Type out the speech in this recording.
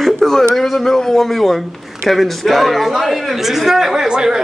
It was the middle of a 1v1. Kevin just got here. I'm not even This is wait.